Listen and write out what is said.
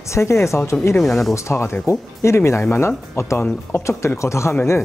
세계에서 좀 이름이 나는 로스터가 되고 이름이 날 만한 어떤 업적들을 거둬가면은.